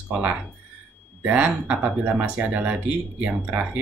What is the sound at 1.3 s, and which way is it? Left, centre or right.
Speech, right.